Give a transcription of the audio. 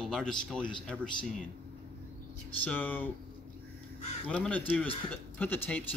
The largest skull he's ever seen. So what I'm going to do is put the tape to